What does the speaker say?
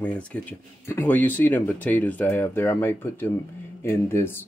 Man's Kitchen. Well, you see them potatoes that I have there. I might put them in this.